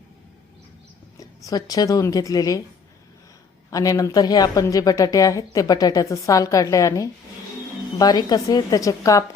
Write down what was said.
स्वच्छ धुवून घेतलेली. आणि नंतर हे आपण जे बटाटे आहेत ते बटाट्याचं साल काढले आणि बारीक असे त्याचे काप.